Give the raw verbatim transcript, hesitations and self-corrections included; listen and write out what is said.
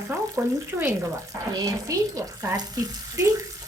కొంచెం ఇంగువ వేసి ఒకసారి తిప్పి.